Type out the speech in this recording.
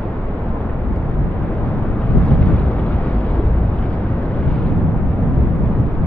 (no speech)